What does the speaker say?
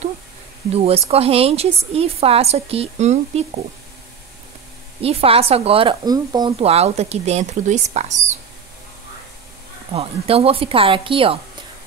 Duas correntes e faço aqui um picô. E faço agora um ponto alto aqui dentro do espaço. Ó, então, vou ficar aqui, ó,